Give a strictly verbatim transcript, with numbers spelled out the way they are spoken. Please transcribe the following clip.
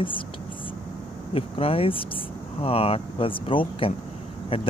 If Christ's heart was broken at the